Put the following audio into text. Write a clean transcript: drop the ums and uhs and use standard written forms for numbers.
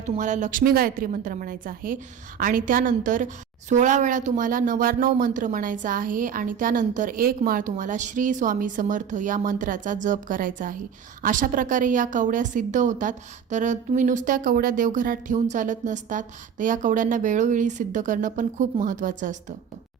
तुम्हाला लक्ष्मी गायत्री मंत्र म्हणायचा आहे आणि त्यानंतर 16 वेळा तुम्हाला नवार्णव मंत्र म्हणायचा आहे आणि त्यानंतर एक माळ तुम्हाला श्री स्वामी समर्थ या मंत्राचा जप करायचा आहे. अशा प्रकारे या कवड्या सिद्ध होतात. तर तुम्ही नुसत्या कवड्या देवघरात ठेवून चालत नसतात, तर या कवड्यांना वेळोवेळी सिद्ध करणं पण खूप महत्त्वाचं असतं.